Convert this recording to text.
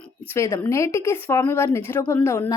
స్వేదం. నేటికి స్వామివారి నిజరూపంలో ఉన్న.